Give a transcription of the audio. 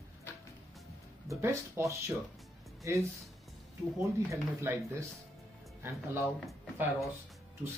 The best posture is to hold the helmet like this and allow Pharos to